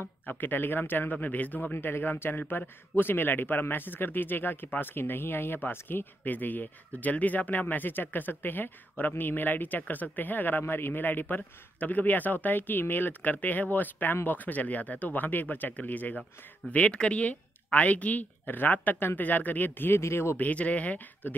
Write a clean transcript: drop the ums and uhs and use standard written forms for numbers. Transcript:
आपके Telegram channel पर मैं भेज दूंगा, अपने टेलीग्राम चैनल पर उस ईमेल आईडी पर आप मैसेज कर दीजिएगा कि पास की नहीं आई है, पास की भेज दीजिए। तो जल्दी से अपने आप मैसेज चेक कर सकते हैं और अपनी email ID check कर सकते हैं। अगर आप हमारी ईमेल आईडी पर कभी कभी ऐसा होता है कि ईमेल करते हैं वो स्पैम बॉक्स में चले जाता है, तो वहाँ भी एक बार चेक कर लीजिएगा। वेट करिए, आएगी, रात तक का इंतजार करिए, धीरे धीरे वो भेज रहे हैं तो।